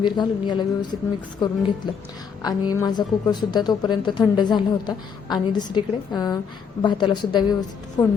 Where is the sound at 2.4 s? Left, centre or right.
Centre.